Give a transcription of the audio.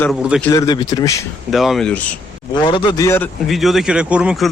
Buradakileri de bitirmiş. Devam ediyoruz. Bu arada diğer videodaki rekorumu kırdım.